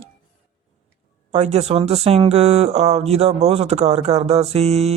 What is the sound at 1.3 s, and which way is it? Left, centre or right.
Speech, right.